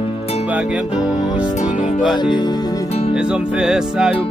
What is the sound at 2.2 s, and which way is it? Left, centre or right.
Music, left.